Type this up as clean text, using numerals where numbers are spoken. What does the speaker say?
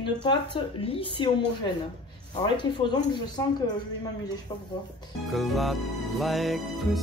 Une pâte lisse et homogène. Alors avec les faux ongles, je sens que je vais m'amuser, je sais pas pourquoi.